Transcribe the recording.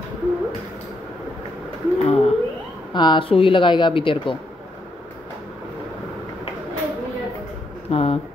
हाँ हाँ, सुई लगाएगा अभी तेरे को। हाँ।